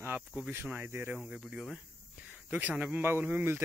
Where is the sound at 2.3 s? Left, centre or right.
Right.